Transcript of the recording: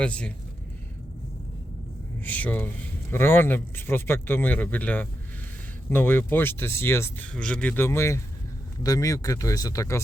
Що реально з проспекту Миру біля Нової пошти з'їзд в жилі доми, домівки, тобто така.